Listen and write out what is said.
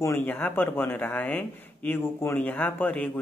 कोण यहाँ पर बन रहा है, एगो कोण यहाँ पर, एगो।